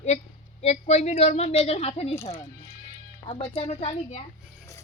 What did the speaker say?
એક એક કોઈ બી ડોરમાં બે જણ હાથે નહીં થવાનું. આ બચ્ચાનો ચાલી ગયા.